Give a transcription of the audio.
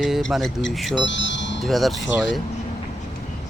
মানে 2006।